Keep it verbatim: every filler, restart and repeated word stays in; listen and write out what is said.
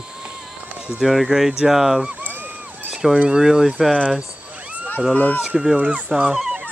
She's doing a great job. She's going really fast. I don't know if she's gonna be able to stop.